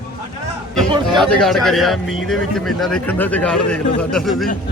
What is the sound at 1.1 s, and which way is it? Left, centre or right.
A man's voice, centre.